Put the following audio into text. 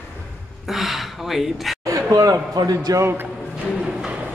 Wait. What a funny joke.